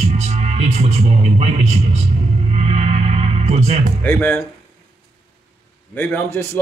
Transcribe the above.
It's what's wrong and right issues. For example, Hey man, maybe I'm just slow.